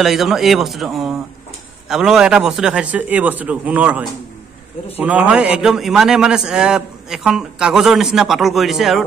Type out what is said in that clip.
লাগি যাব ন এই বস্তুটো। আপোনালোকক এটা বস্তু দেখাই দিছোঁ, এই বস্তুটো সোণৰ হয়, সোণৰ হয় একদম ইমানে মানে এখন কাগজৰ নিচিনা পাতল কৰি দিছে আৰু।